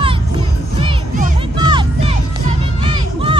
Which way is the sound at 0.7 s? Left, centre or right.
Right.